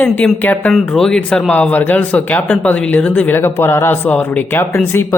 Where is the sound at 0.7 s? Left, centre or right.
Centre.